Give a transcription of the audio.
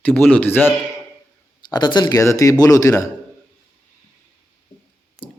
ती बोलवती जात आता, चल की आता ती बोलवते ना.